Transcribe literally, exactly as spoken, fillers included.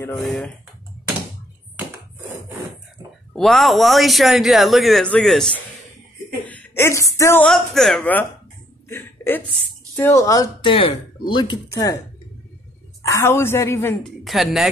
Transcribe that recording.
Get over here. While, while he's trying to do that, look at this, look at this. It's still up there, bro. It's still up there. Look at that. How is that even connected?